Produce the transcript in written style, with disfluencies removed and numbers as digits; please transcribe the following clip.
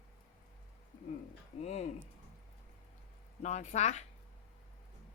นอนซะ